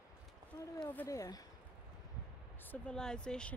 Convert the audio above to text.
All the way over there. Civilization.